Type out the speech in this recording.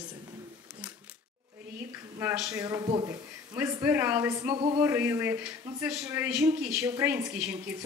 Рік нашої роботи. Ми збирались, ми говорили. Ну це ж жінки, ще українські жінки.